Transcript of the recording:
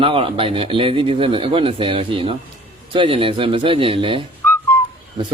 နောက်ကတော့အပိုင်နဲ့အလဲစီးဒီဆွဲမယ်အကွက်20တော့ရှိရင်နော်ဆွဲခြင်းလဲဆွဲမဆွဲခြင်းလဲ။